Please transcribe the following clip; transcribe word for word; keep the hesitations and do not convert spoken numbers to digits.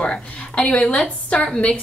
Anyway, let's start mixing.